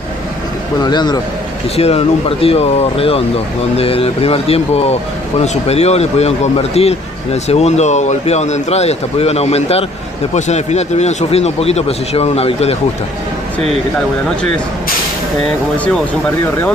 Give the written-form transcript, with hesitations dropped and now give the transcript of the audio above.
Bueno, Leandro, hicieron un partido redondo, donde en el primer tiempo fueron superiores, pudieron convertir, en el segundo golpearon de entrada y hasta pudieron aumentar. Después en el final terminaron sufriendo un poquito, pero se llevaron una victoria justa. Sí, ¿qué tal? Buenas noches. Como decimos, un partido redondo.